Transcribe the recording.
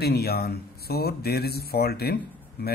In yarn, so there is fault in.